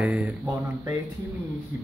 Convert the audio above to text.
บอนอนเต้ที่มีหิม